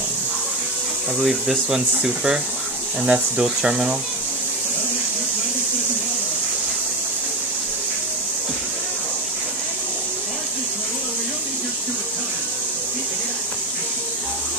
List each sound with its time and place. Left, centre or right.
1.2 s speech: centre